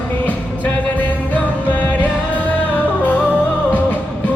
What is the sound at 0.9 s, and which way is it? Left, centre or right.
Music, left.